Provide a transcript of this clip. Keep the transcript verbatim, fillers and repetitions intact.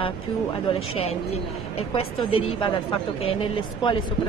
più adolescenti, e questo deriva dal fatto che nelle scuole soprattutto